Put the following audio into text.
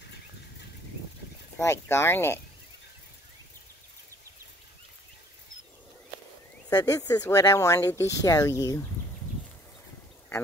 It's like garnet. So this is what I wanted to show you. I